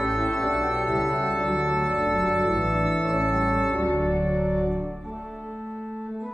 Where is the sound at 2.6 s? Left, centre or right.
Centre.